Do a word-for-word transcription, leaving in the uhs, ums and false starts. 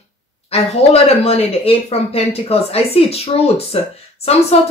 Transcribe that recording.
A whole lot of money, the Eight from Pentacles. I see truths. Some sort.